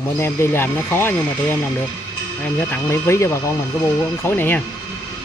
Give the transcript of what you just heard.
Bên em đi làm nó khó nhưng mà tụi em làm được. Em sẽ tặng miễn phí cho bà con mình cái bu ống khói này nha.